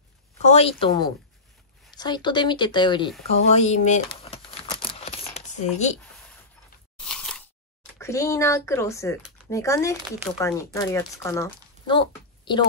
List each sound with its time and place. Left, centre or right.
0.5 s a woman's voice: left
3.5 s a sound: left
7.0 s biting: centre
8.0 s speech: centre